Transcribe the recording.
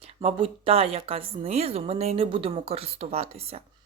Мабуть, та, яка знизу, ми нею не будемо користуватися.